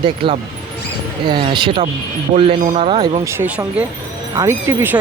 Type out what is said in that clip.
দেখলাম, সেটা বললেন ওনারা। এবং সেই সঙ্গে আরেকটি বিষয়।